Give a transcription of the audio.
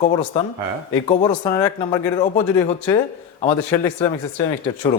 কবরস্থান, এই কবরস্থানের 1 নম্বর গেটের অপোজিটে হচ্ছে আমাদের শেলটেক ceramics ceramics showroom.